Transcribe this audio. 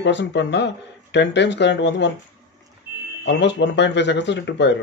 Percent பண்ணால் 10 times current வந்து almost 1.5 seconds trip ஆயிடும்.